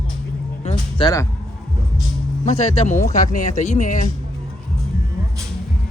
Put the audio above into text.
เอ้อใส่ล่ะ มาใส่แต่หมูคักแน่แต่อีแม่